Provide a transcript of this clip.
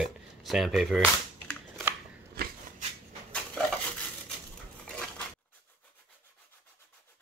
Sandpaper.